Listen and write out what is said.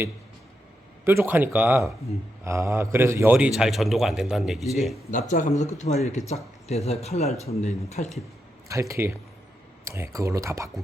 뾰족하니까. 아, 그래서 열이 잘 전도가 안 된다는 얘기지. 이게 납작하면서 끄트머리 이렇게 쫙 돼서 칼날처럼 돼 있는 칼팁. 칼팁. 네, 그걸로 다 바꾸.